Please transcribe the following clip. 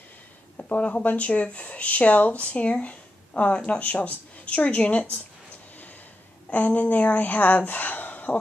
I bought a whole bunch of shelves here. Not shelves, storage units. And in there I have all